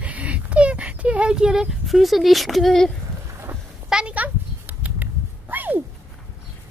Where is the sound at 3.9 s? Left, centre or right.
Centre.